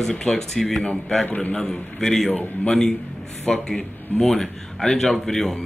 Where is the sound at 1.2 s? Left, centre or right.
Left.